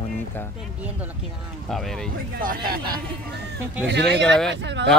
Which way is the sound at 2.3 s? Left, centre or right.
Right.